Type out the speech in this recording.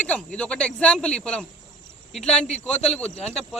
ఇది ఒకటి ఎగ్జాంపుల్ ఈ పొలం. ఇట్లాంటి కోతలు అంటే.